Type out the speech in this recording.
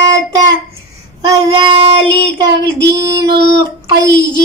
وذلك دين القيم.